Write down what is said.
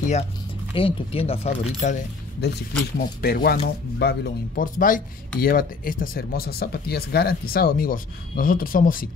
En tu tienda favorita del ciclismo peruano, Babylon Imports Bike, y llévate estas hermosas zapatillas garantizado, amigos. Nosotros somos